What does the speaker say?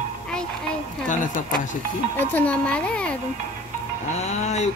Ai, ai, Tá nessa parte aqui? Eu tô no amarelo. Ah, eu